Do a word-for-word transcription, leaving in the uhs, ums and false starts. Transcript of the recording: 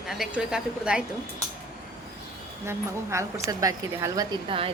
ನಂದು actually coffee ಕುಡ್ದಾಯ್ತು. ನನ್ನ ಮಗು ಹಾಲು ಕುಡ್ಸೋದು ಬಾಕಿ ಇದೆ. ಹಲ್ವಾ ತಿಂತ.